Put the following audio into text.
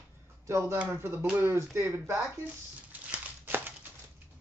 Double diamond for the Blues, David Backes.